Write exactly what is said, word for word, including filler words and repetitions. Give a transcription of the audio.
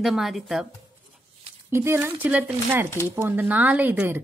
இந்த மாதிரி தப் இதெல்லாம் சிலத்துல தான் இருக்குது. இப்போ இந்த நாலு இது இருக்குது.